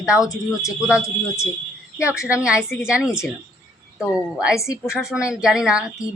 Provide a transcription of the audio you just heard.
দাও চুরি হচ্ছে, কোদাল চুরি হচ্ছে। যাই হোক, সেটা আমি আইসিকে জানিয়েছিলাম। তো আইসি প্রশাসনে জানি না কি।